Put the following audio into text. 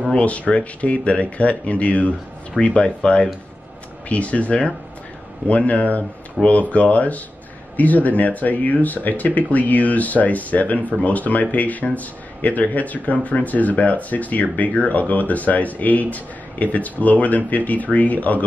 Roll stretch tape that I cut into 3 by 5 pieces there. One roll of gauze. These are the nets I use. I typically use size 7 for most of my patients. If their head circumference is about 60 or bigger, I'll go with a size 8. If it's lower than 53, I'll go